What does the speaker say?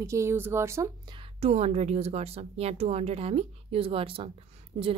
के युज गर्छौँ? 200 युज गर्छौँ। यहाँ 200 हामी युज गर्छौँ जुन।